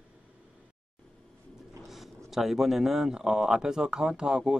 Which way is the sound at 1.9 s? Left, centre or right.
Centre.